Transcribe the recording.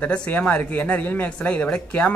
சேமாக இருக்குது. என்ன ரியல்மி எக்ஸில் இதை விட கேமரா.